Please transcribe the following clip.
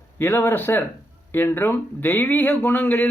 இளவரசர் என்றும் தெய்வீக குணங்களில்.